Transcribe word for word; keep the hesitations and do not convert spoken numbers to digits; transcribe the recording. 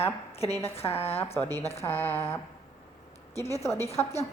บ แค่นี้นะครับ สวัสดีนะครับ จิตลิศสวัสดีครับยัง